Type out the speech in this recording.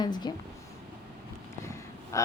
আজকে।